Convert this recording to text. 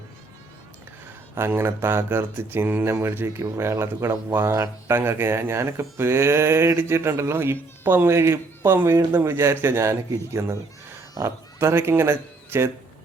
അങ്ങനെ തകർത്ത് ചിഹ്നം മേടിച്ച് വെള്ളത്തിൽ കൂടെ വാട്ടങ്ങൊക്കെ ഞാനൊക്കെ പേടിച്ചിട്ടുണ്ടല്ലോ, ഇപ്പം വീഴും ഇപ്പം വീഴുന്നു വിചാരിച്ചാണ് ഞാനൊക്കെ ഇരിക്കുന്നത്. അത്രയ്ക്കിങ്ങനെ.